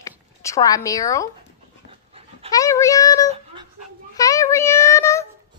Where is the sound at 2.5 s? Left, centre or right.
Centre.